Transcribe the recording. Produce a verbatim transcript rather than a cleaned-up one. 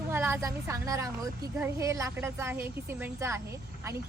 तुम्हाला आज आम्ही सांगणार आहोत की घर हे लाकडाचं आहे की सिमेंटचं आहे आणि.